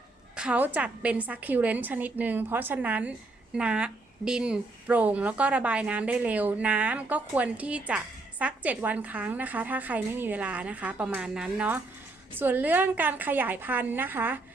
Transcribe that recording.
เขาจัดเป็น succulent ชนิดหนึ่งเพราะฉะนั้นนะดินโปร่งแล้วก็ระบายน้ำได้เร็ว น้ำก็ควรที่จะสัก 7 วันครั้งนะคะ ถ้าใครไม่มีเวลานะคะ ประมาณนั้นเนาะส่วนเรื่องการขยายพันธุ์นะคะ